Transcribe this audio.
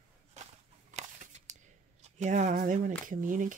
Yeah, they want to communicate.